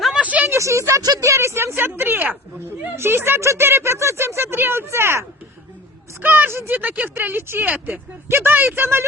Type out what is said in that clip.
На машині 6473. 64 573 ЛЦ. Скарженці таких треба лічити. Кидається на